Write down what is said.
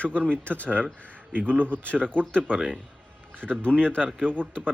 হাস্যকর মিথ্যাচার এগুলো হচ্ছে এরা করতে পারে, সেটা দুনিয়াতে আর কেউ করতে পারে।